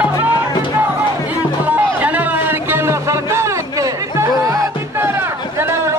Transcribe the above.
ಜನರ ಕೇಂದ್ರ ಸರ್ಕಾರಕ್ಕೆ. ಜನರ.